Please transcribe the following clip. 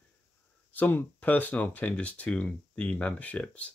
Some personal changes to the memberships.